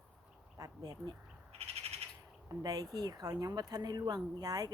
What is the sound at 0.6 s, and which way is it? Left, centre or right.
Speech, right.